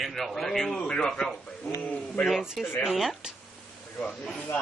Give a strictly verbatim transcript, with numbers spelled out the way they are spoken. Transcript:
There's his aunt.